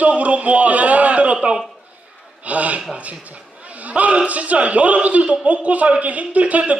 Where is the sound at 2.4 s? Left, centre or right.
Right.